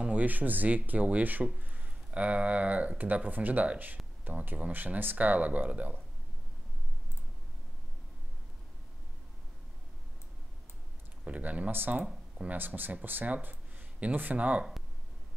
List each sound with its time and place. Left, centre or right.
0.0 s speech: right
11.2 s speech: centre